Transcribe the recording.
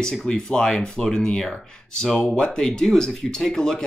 Basically fly and float in the air. So what they do is if you take a look